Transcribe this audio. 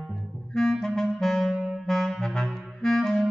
(no speech)